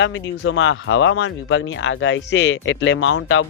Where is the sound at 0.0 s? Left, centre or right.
Left.